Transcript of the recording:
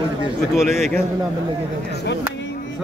O'tib olay aka. Bilan birga ketadi.